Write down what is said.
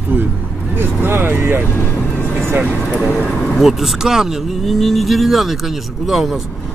Не знаю, я не специалист по дорогам. Вот, из камня, не деревянный, конечно, куда у нас.